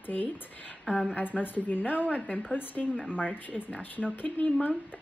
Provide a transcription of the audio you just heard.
Date. As most of you know, I've been posting that March is National Kidney Month.